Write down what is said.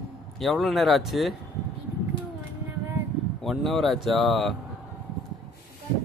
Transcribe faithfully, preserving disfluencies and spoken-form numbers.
எவ்வளோ நேரம் ஆச்சு? இதுக்கு one hour. One hour ஆச்சா?